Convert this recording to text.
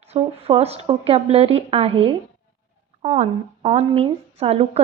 So first vocabulary आहे on. On means चालू.